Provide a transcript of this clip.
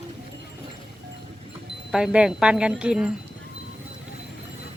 ไปแบ่งปันกันกิน